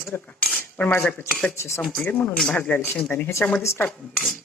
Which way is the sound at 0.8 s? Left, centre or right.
Left.